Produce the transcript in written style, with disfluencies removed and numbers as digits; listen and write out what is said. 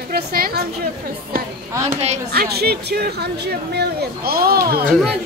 Percent? 100%. Okay. Actually, 200 million. Oh.